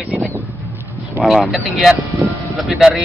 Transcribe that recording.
Sini. Semalam. Ketinggian lebih dari